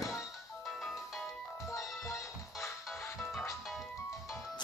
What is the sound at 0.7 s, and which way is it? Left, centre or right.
Music, centre.